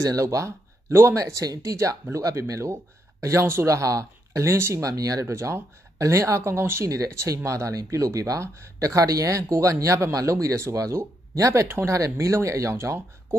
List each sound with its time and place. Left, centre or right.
0.0 s speech: right